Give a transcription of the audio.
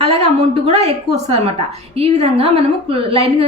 అలాగే అమౌంట్ కూడా ఎక్కువ వస్తుంది అనమాట. ఈ విధంగా మనము లైనింగ్.